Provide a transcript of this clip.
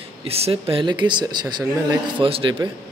इससे पहले के सेशन में like first day पे।